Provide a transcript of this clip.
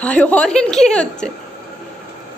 হরিণ কি হচ্ছে?